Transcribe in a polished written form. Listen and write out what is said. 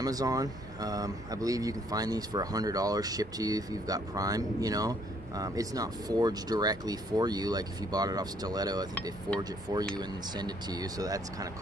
Amazon. I believe you can find these for $100 shipped to you if you've got Prime, you know. It's not forged directly for you. Like if you bought it off Styletto, I think they forge it for you and send it to you. So that's kind of